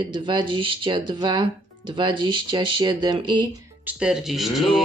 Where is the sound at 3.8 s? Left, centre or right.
Centre.